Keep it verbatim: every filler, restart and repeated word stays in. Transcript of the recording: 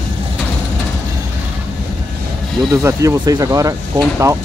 E eu desafio vocês agora a contar.